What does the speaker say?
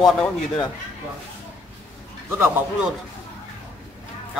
Đâu nhìn đây này, rất là bóng luôn.